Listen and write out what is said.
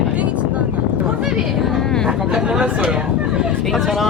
땡이 친다는 게 아니야. 컨셉이에요. 깜짝 놀랐어요. 땡처럼.